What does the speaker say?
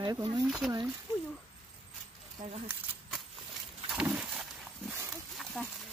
Đấy, của mình chưa.